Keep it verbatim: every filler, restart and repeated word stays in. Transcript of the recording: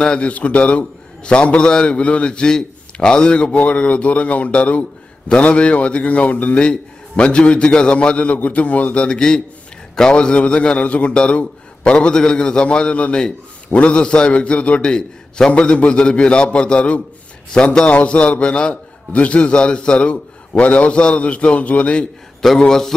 తీసుకుంటారు. సాంప్రదాయాలకు విలువనిచ్చి ఆధునిక పోకడలకు దూరంగా ఉంటారు. ధన వ్యయం అధికంగా ఉంటుంది. మంచి వ్యక్తిగా సమాజంలో గుర్తింపు పొందడానికి కావలసిన విధంగా నడుచుకుంటారు. పరపతి కలిగిన సమాజంలోని ఉన్నత స్థాయి వ్యక్తులతోటి సంప్రదింపులు జరిపి లాభపడతారు. సంతాన అవసరాలపైన దృష్టిని సారిస్తారు. వారి అవసరాలను దృష్టిలో ఉంచుకొని తగు వస్తు.